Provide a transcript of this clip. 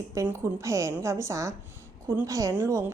เป็นขุนแผนค่ะพี่สาขุนแผนหลวง